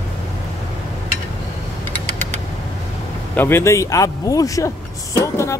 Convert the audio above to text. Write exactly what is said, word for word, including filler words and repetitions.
Tá vendo aí? A bucha solta na